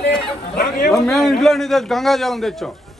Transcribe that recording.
మేము ఇంట్లో గంగాజలం తెచ్చాం.